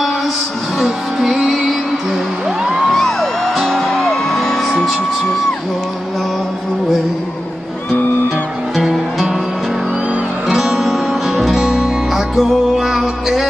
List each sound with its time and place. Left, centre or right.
0.7 s music: centre
2.9 s music: centre
7.9 s music: left
8.7 s music: centre
10.5 s music: centre